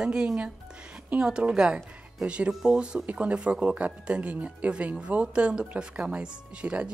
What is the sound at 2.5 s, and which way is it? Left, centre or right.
Speech, centre.